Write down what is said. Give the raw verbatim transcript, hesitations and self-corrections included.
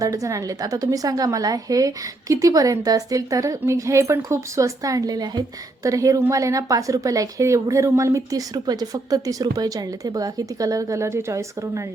Dozen आणलेत. आता तुम्ही सांगा मला हे कितीपर्यंत असतील? तर मी हे पण खूप स्वस्त आणलेले आहेत. तर हे रुमाल आहे ना पाच रुपयाला एक. हे एवढे रुमाल मी तीस रुपयाचे, फक्त तीस रुपयाचे आणलेत. हे बघा किती कलर कलरचे चॉईस करून आणले.